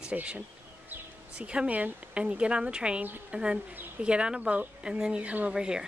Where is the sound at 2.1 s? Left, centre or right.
Right.